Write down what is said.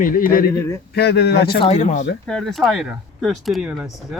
İleri perdeleri Perdesi ayrı mı abi? Perdesi ayrı. Göstereyim hemen size.